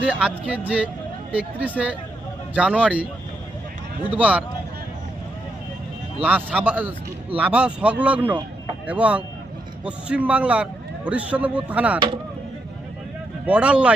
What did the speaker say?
আজকে যে 31শে জানুয়ারি বুধবার লাভা সংলগ্ন এবং পশ্চিমবাংলার হরিশ্চন্দ্রপুর থানার বর্ডার।